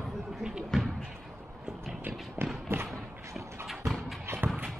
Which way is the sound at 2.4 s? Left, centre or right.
Right.